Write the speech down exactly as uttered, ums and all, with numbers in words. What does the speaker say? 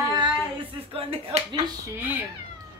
Ai, se escondeu. Bichinho.